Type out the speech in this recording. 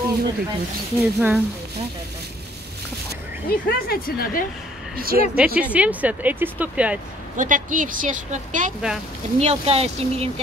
Или вот эти вот? Не знаю. У них разная цена, да? Эти 70, эти 105. Вот такие все 105? Да. Мелкая семеринка.